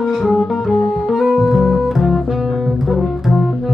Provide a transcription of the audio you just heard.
(no speech)